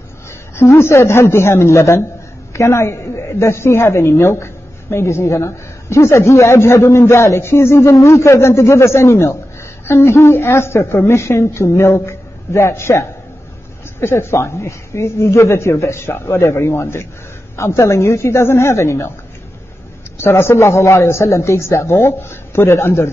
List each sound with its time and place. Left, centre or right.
0.6 s a woman's voice: left
20.2 s a woman's voice: left